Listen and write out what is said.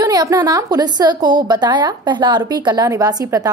ने अपना नाम पुलिस को बताया। पहला आरोपी कल्ला निवासी प्रताप।